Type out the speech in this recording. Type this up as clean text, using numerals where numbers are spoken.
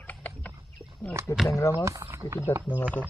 আজকে ট্যাংরা মাছ, কিছু দাঁতনে মাছ আছে।